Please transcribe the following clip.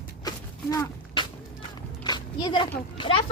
No. Jest Rafał. Rafał!